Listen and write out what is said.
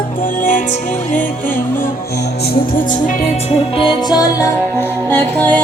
তুলেছিলে কেন? শুধু ছুটে ছুটে চলা একা।